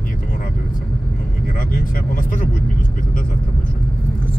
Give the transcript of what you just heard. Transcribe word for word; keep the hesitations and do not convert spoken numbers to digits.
Они этому радуются. Но мы не радуемся. У нас тоже будет минус какой-то, да, завтра большой? Мне кажется,